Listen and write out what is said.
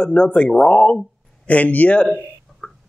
Nothing wrong. And yet,